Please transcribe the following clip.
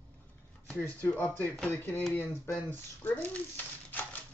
Series 2 update for the Canadiens, Ben Scrivens.